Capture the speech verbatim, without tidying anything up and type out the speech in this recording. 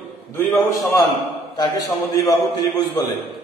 দুই বাহু সমান, তাকে সমদ্বিবাহু ত্রিভুজ বলে।